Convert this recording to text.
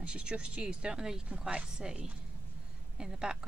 And she's just used, I don't know if you can quite see in the background.